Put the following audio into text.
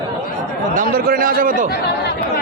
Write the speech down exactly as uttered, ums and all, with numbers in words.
দাম দর করে নেওয়া যাবে তো?